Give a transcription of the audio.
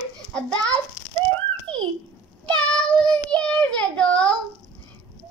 About 30,000 years ago.